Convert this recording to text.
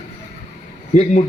एक मोठी.